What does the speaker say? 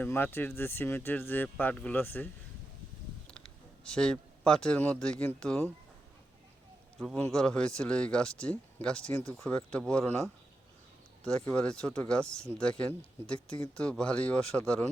মাটির যে সিমেন্টের যে পাটগুলো আছে, সেই পাটের মধ্যে কিন্তু রোপণ করা হয়েছিল এই গাছটি। গাছটি কিন্তু খুব একটা বড় না, তো একেবারে ছোট গাছ। দেখেন, দেখতে কিন্তু ভারী অসাধারণ।